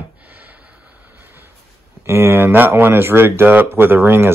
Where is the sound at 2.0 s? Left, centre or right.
Right.